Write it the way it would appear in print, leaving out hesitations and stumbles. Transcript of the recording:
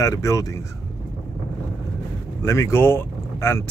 Buildings. Let me go and